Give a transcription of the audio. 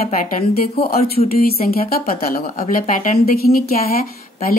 Pattern देखो और छूटी हुई संख्या का पता लगाओ। अगला पैटर्न देखेंगे क्या है। पहले।